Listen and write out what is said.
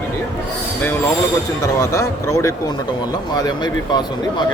మేము లోపలికి వచ్చిన తర్వాత క్రౌడ్ ఎక్కువ ఉండటం వల్ల మాది MIB pass ఉంది, మాకు.